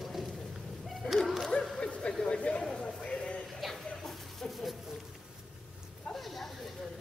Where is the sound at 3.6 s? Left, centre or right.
Centre.